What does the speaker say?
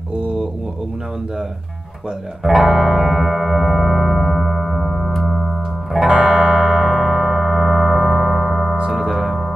O una onda cuadrada. Se nota.